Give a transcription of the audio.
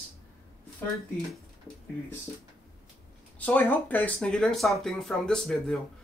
30 degrees. So I hope guys na you learned something from this video.